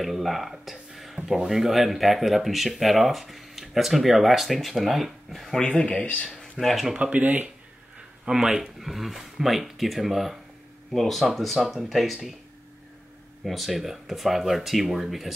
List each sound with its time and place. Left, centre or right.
0.0 s speech: centre
5.6 s speech: left
6.6 s speech: centre
7.2 s speech: right
8.3 s speech: centre
8.7 s speech: centre
13.4 s speech: centre